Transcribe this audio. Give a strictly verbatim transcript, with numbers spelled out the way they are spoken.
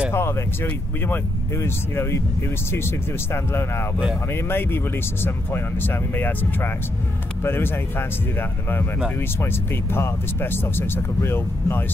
Part of it, because we, we didn't want, it was, you know, we, it was too soon to do a standalone album. Yeah. I mean, it may be released at some point on its own, we may add some tracks, but there isn't any plans to do that at the moment. No. We just want it to be part of this best of, so it's like a real nice